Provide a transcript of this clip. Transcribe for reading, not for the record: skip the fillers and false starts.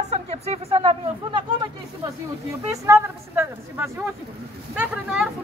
Και ψήφισαν να μειωθούν ακόμα και οι συμβασιούχοι, οι οποίοι συνάδελφοι συμβασιούχοι μέχρι να έρθουν.